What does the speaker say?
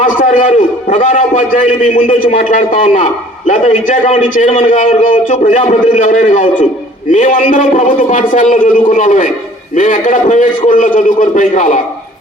Master గారు, ప్రధానోపాధ్యాయులు మీ ముందు వచ్చి మాట్లాడుతా ఉన్నా, లేకపోతే విద్యా కమిటీ చైర్మన్ గారు కావచ్చు, ప్రజాప్రతినిధులు ఎవరైనా కావచ్చు, మేమందరం ప్రభుత్వ పాఠశాలలో చదువుకున్న వాళ్ళమే. మేము ఎక్కడ ప్రైవేట్ స్కూల్లో చదువుకొని పైకి రాలా.